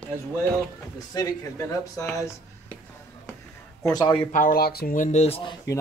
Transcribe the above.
As well, the Civic has been upsized. Of course, all your power locks and windows, your